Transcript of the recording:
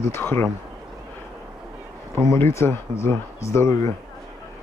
Идут в храм помолиться за здоровье.